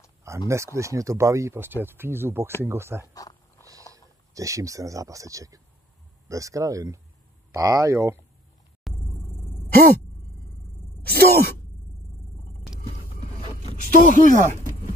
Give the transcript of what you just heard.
A neskutečně mě to baví, prostě fízu boxingo se. Těším se na zápaseček. Bez kravin. Pájo. Stop! Stop, kurva!